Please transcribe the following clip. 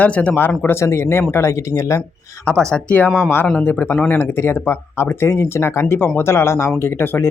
எல்லாரும் சேர்ந்து மாறன் கூட சேர்ந்து என்னைய முட்டாளாக்கிட்டீங்கல்ல. அப்பா சத்தியமாக மாறன் வந்து இப்படி பண்ணுவான்னு எனக்கு தெரியாதுப்பா. அப்படி தெரிஞ்சிருந்துச்சுன்னா கண்டிப்பாக முதல் ஆளாக நான் உங்ககிட்ட சொல்லி.